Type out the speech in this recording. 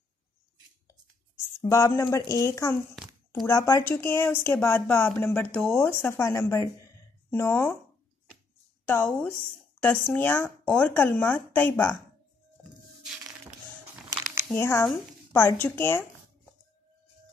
बाब नंबर 1 हम पूरा पढ़ चुके हैं। उसके बाद बाब नंबर 2, सफ़ा नंबर 9, ताउस, तस्मिया और कलमा तैयबा, ये हम पढ़ चुके हैं।